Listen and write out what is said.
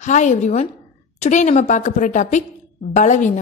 Hi everyone, today நம்ம பார்க்க போகிற டாபிக் பலவீனம்.